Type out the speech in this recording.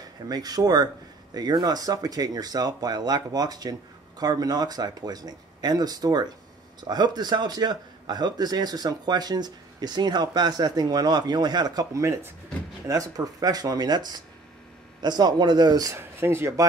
And make sure that you're not suffocating yourself by a lack of oxygen, carbon monoxide poisoning. End of story. So I hope this helps you. I hope this answers some questions. You've seen how fast that thing went off. You only had a couple minutes. And that's a professional. I mean, that's not one of those things you buy.